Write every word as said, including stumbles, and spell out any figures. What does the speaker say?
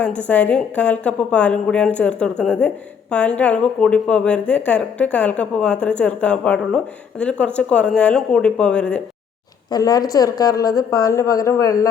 പഞ്ചസാരയും കാൽ കപ്പ് പാലും കൂടിയാണ് ചേർത്ത് കൊടുക്കുന്നത്. പാലിന്റെ അളവ് കൂടിപ്പോകരുത്, കറക്റ്റ് കാൽ കപ്പ് മാത്രമേ ചേർക്കാൻ പാടുള്ളൂ. അതിൽ കുറച്ച് കുറഞ്ഞാലും കൂടിപ്പോകരുത്. എല്ലാവരും ചേർക്കാറുള്ളത് പാലിന് പകരം വെള്ളം.